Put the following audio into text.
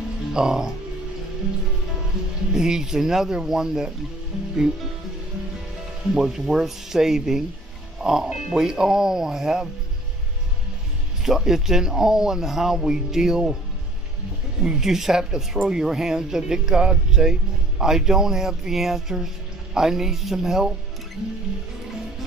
He's another one that was worth saving. We all have, so it's in all in how we deal. You just have to throw your hands up to God and say, I don't have the answers. I need some help.